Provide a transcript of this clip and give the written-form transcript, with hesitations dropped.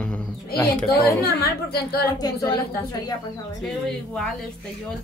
Y en todo es normal porque en todas las pupuserías está así. Pero igual, yo.